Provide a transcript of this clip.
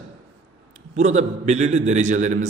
Burada belirli derecelerimiz.